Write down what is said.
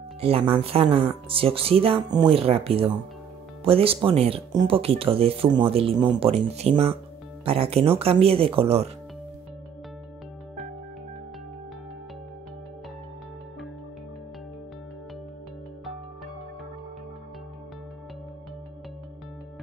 La manzana se oxida muy rápido. Puedes poner un poquito de zumo de limón por encima para que no cambie de color.